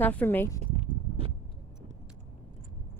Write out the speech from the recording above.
Not for me.